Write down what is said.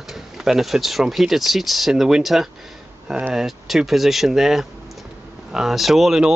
Benefits from heated seats in the winter, two position there. So all in all,